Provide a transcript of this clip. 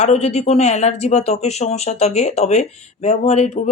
কারো যদি কোনো অ্যালার্জি বা ত্বকের সমস্যা থাকে তবে ব্যবহারের পূর্বে।